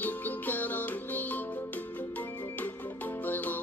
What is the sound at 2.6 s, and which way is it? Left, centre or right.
Music, left.